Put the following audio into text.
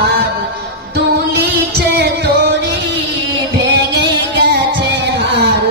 দুলিছে তরি ভেঙে গেছে হাল।